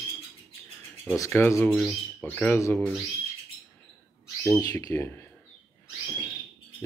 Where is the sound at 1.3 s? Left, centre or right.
Left.